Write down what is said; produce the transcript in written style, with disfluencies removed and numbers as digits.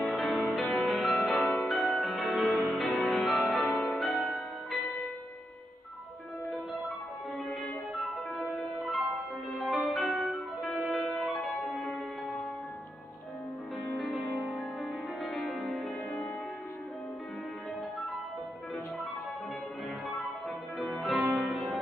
(no speech)